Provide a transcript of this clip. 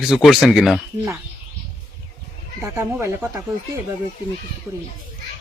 কিছু করছেন কিনা? না, ঢাকা মোবাইলে কথা কইছি, এভাবে কোনো কিছু করি না।